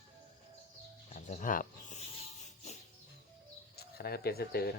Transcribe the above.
ตามสภาพ คันนั้นก็เปลี่ยนสเตอร์นะ